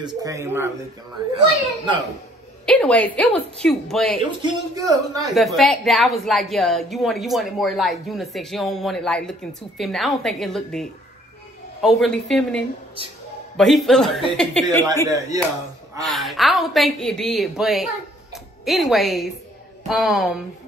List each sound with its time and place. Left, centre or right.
0.0 s speech: centre
2.6 s a woman's voice: centre
4.4 s speech: centre
5.3 s a woman's voice: centre
15.0 s a woman's voice: centre
18.3 s music: centre
19.9 s a woman's voice: centre